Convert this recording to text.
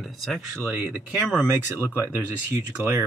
It's actually, the camera makes it look like there's this huge glare,